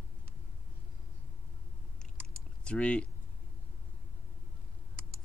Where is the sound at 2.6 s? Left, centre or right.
Left.